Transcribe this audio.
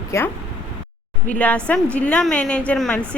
വിലാസം: ജില്ലാ മാനേജർ, മത്സ്യ.